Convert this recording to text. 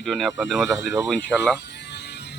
Video নিয়ে আপনাদের মধ্যে হাজির হবো ইনশাল্লাহ।